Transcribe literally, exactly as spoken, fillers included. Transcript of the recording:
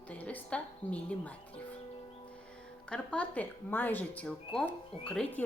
чотириста міліметрів. Карпати майже цілком укриті.